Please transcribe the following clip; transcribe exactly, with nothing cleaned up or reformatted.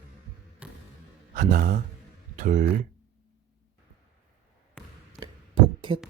하나, 둘. 포켓.